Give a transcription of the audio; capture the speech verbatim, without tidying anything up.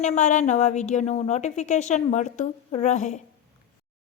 મારા નવા વિડીયોનું નોટિફિકેશન મળતું રહે.